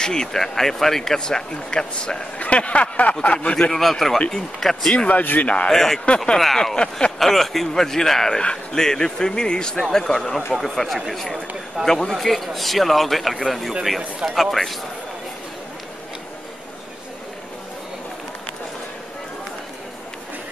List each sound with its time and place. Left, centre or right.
0.0 s speech: centre
2.3 s speech: left
3.7 s speech: centre
4.9 s speech: left
5.2 s speech: left
5.7 s speech: centre
6.0 s speech: left
6.3 s speech: centre
6.7 s speech: left
7.2 s a man's voice: centre
11.8 s a man's voice: right
12.1 s a man's voice: centre